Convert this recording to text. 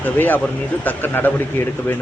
ஆகவே அவர் மீது தக்க நடவடிக்கை எடுக்க வேண்டும்.